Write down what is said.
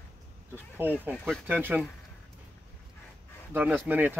Just pull from quick tension. Done this many a